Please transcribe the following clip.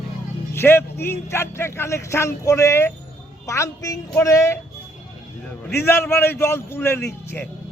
সে 3-4টে connection করে pumping করে রিজার্ভারে জল তুলে নিচ্ছে।